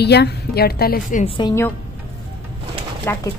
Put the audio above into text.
Y ahorita les enseño la que